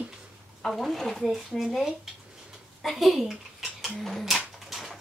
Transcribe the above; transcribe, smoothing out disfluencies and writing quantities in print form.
I wanted this, Millie.